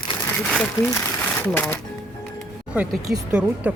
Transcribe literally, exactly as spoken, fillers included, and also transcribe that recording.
Ось такий склад. Хай такі старуть.